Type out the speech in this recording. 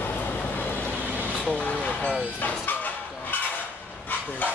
Full rear of the car is messed up. Done.